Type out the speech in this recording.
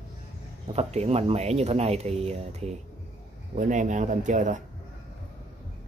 Nó phát triển mạnh mẽ như thế này thì quý anh em an tâm chơi thôi.